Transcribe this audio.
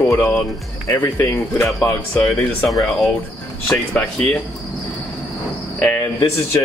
On everything without bugs. So these are some of our old sheets back here. And this is just